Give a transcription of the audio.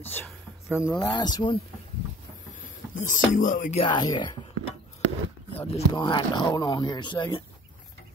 From the last one, let's see what we got here. Y'all just gonna have to hold on here a second.